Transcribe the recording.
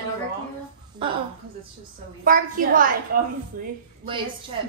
Barbecue? No, because it's just so easy. Barbecue what? Like, obviously. Lay's chips.